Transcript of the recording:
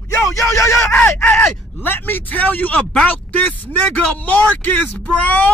Yo, yo, yo, yo, hey, hey, hey, let me tell you about this nigga Marcus, bro.